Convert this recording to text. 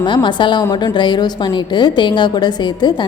மசாலாவை மட்டும் dry roast பண்ணிவிட்டு தேங்காய் கூட சேர்த்து.